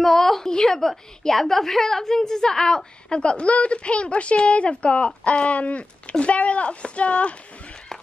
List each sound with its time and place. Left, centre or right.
0.0 s a woman's voice: centre; by 7.3 s left